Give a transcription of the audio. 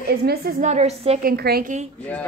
Is Mrs. Nutter sick and cranky? Yeah.